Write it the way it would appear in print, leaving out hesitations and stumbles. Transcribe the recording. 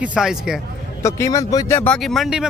ही size के हैं। तो कीमत पूछते हैं, बाकी मंडी में।